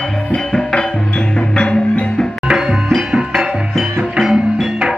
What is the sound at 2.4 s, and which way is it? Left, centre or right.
Music, centre.